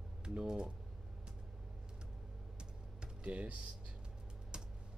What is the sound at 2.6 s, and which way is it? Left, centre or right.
Typing, right.